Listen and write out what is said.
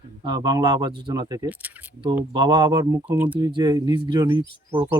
বাংলা আবাস যোজনা থেকে। তো বাবা আবার মুখ্যমন্ত্রী যে নিজ গৃহ নিজ প্রকল্প।